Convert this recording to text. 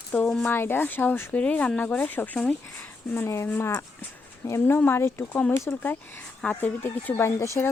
তো মা এটা সাহস করেই রান্না করে সবসময়, মানে মা এমনিও মার একটু কমই চুলকায়, হাতের ভিতরে কিছু বান্দা সেরা।